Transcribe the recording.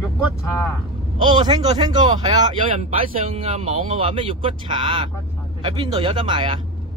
肉骨茶。哦，我聽過聽過，係啊，有人擺上啊網啊，話咩肉骨茶，骨茶。喺邊度有得賣啊？